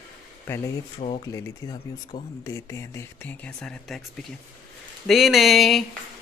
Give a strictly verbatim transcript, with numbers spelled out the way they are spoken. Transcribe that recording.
पहले ये फ्रॉक ले ली थी, तो अभी उसको देते हैं, देखते हैं कैसा रहता है एक्सपीरियंस। दीने।